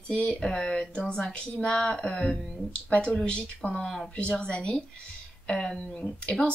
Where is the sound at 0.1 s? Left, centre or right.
Left.